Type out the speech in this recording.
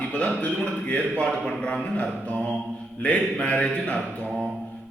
இப்பதான் திருமணத்துக்கு ஏற்பாடு பண்றாங்கன்னு அர்த்தம், லேட் மேரேஜ்னு அர்த்தம்.